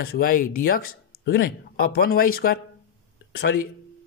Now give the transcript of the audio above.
Y dx, हो कि नै, upon y square, sorry.